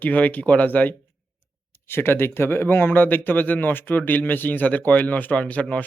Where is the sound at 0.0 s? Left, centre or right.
Left.